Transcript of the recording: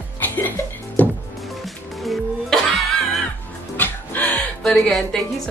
But again, thank you so